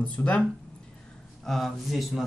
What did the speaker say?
Сюда. Здесь у нас.